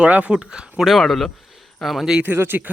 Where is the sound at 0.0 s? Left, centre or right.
Right.